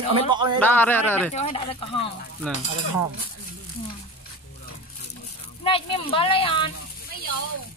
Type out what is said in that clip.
មានបក ដាក់អរេអរេ ចូលឲ្យដាក់ទឹកក្រហម ហ្នឹង ក្រហម ណែមានអំបិលអីអត់?